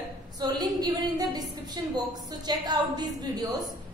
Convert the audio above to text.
So link given in the description box. So check out these videos.